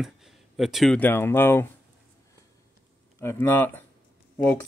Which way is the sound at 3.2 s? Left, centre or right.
Centre.